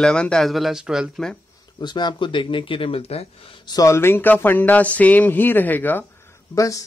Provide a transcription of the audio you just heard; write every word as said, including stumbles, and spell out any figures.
Eleventh as well as twelfth में, उसमें आपको देखने के लिए मिलता है। सॉल्विंग का फंडा सेम ही रहेगा, बस।